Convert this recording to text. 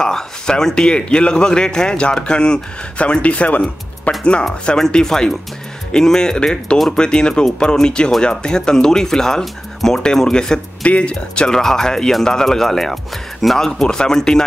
78, ये लगभग रेट हैं। झारखंड 77, पटना 75, इनमें रेट 2 रुपये 3 रुपये ऊपर और नीचे हो जाते हैं। तंदूरी फिलहाल मोटे मुर्गे से तेज चल रहा है, ये अंदाज़ा लगा लें आप। नागपुर 79।